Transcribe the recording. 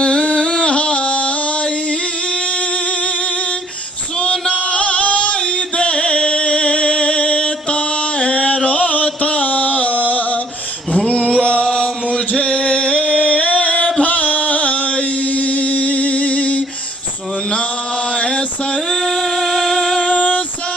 तन्हाई सुनाई देता है रोता हुआ मुझे भाई, सुना है सर।